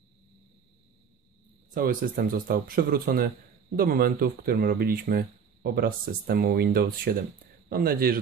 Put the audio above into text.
Cały system został przywrócony do momentu, w którym robiliśmy obraz systemu Windows 7. Mam nadzieję, że